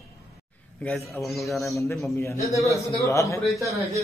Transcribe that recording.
Guys अब हम लोग जा रहे हैं मंदिर, मम्मी आने शनिवार है।